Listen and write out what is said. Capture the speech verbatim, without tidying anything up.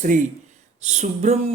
Shri Subrahmanya.